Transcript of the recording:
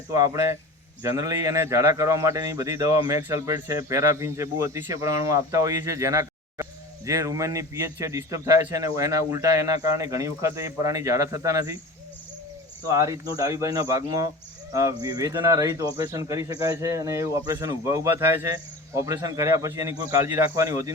તો આપણે જનરલી એને ઝાડા કરવા માટેની બધી દવા મેગ સલ્ફેટ છે, પેરાફિન છે, બહુ અતિશય પ્રમાણમાં આપતા હોઈએ છીએ, જેના જે રૂમેનની પીએચ છે ડિસ્ટર્બ થાય છે અને એના ઉલટા એના કારણે ઘણી વખત એ પ્રાણી ઝાડા થતા નથી. તો આ રીતનું ડાબી બાજુના ભાગમાં વેદના રહિત ઓપરેશન કરી શકાય છે અને એ ઓપરેશન ઊભા ઊભા થાય છે. ઓપરેશન કર્યા પછી એની કોઈ કાળજી રાખવાની હોતી.